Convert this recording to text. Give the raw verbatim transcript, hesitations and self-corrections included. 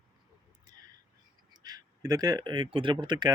ഇതൊക്കെ കുതിരപ്പുറത്ത്.